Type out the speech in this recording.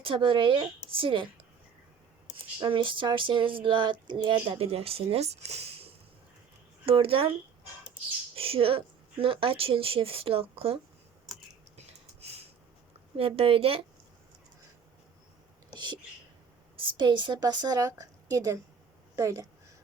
Tabureyi silin. Ama isterseniz loadlayabilirsiniz. Buradan şunu açın, Shift Lock'u. Ve böyle Space'e basarak gidin. Böyle.